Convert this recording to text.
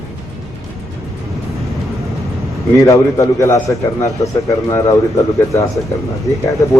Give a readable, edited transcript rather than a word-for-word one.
मी राहुरी तालुक्याला असं करणार, तसं करणार, राहुरी तालुक्याचं असं करणार, जे काय आता.